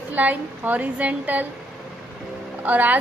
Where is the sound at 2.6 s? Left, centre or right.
Right.